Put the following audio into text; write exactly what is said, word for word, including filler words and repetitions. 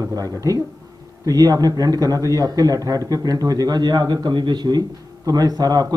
नजर आएगा, ठीक है। तो ये आपने प्रिंट करना, तो ये आपके लेटर हेड पे प्रिंट हो जाएगा। या अगर कमी बेशी हुई तो मैं सारा आपको।